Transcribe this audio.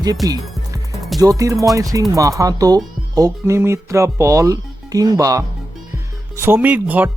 BJP জ্যোতির্ময় সিং মাহাতো, অগ্নিমিত্রা পাল কিংবা শমীক।